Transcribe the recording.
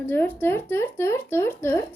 4 4 4 4 4 4.